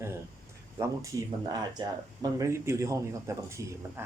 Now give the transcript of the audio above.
แล้วบางทีมันอาจจะมันไม่ได้ติวที่ห้องนี้หรอกแต่บางทีมันอาจ